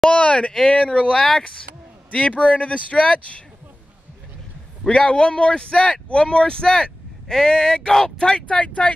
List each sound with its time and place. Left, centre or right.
0.1 s speech: left
2.0 s speech: left
4.8 s speech: centre